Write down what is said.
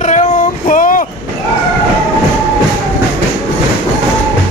Mpho.